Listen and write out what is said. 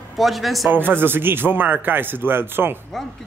Pode vencer. Vamos fazer o seguinte, vamos marcar esse duelo de som? Vamos.